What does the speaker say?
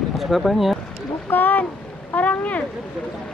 Masuk apanya? Bukan, orangnya.